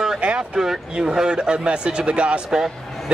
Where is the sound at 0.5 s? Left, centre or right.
Centre.